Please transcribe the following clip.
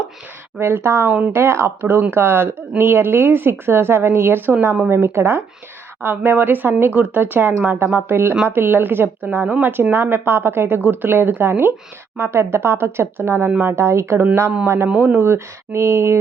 వెళ్తూ ఉంటే అప్పుడు ఇంకా నియర్లీ 6-7 ఇయర్స్ ఉన్నాము మేము ఇక్కడ. మెమరీస్ అన్నీ గుర్తొచ్చాయన్నమాట. మా పిల్లలకి చెప్తున్నాను. మా చిన్న పాపకైతే గుర్తులేదు కానీ మా పెద్ద పాపకి చెప్తున్నాను అనమాట. ఇక్కడ ఉన్నాము మనము, నువ్వు నీ.